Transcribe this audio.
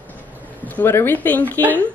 What are we thinking?